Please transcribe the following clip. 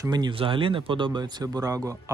Мені взагалі не подобається Бураго.